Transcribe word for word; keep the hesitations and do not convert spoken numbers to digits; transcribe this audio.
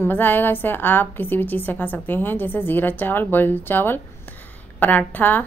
मज़ा आएगा। इसे आप किसी भी चीज़ से खा सकते हैं, जैसे ज़ीरा चावल, बॉइल्ड चावल, पराठा।